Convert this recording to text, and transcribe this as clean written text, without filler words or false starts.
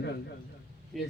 ये।